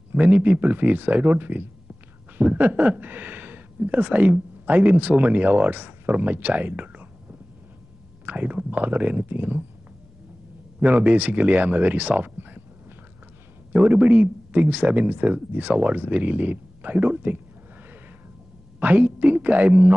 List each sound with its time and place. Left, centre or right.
0.1 s speech: right
10.8 s speech: right
12.4 s a sound: right
13.7 s speech: right
18.8 s speech: right